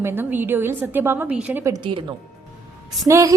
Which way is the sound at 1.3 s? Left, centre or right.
Centre.